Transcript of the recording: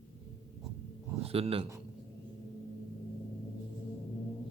01.